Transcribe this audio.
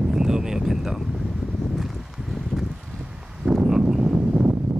云都没有看到。